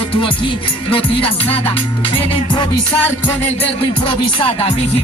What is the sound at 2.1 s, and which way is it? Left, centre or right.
Music, centre.